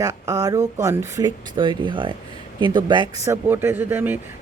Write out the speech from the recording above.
আরও কনফ্লিক্ট তৈরি হয়। কিন্তু ব্যাক সাপোর্টে যদি আমি